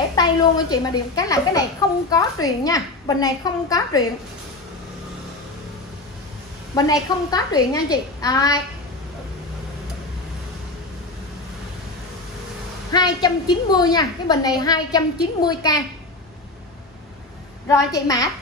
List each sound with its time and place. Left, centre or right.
0.1 s a woman's voice: centre
6.7 s a woman's voice: centre
12.9 s a woman's voice: centre
17.6 s a woman's voice: centre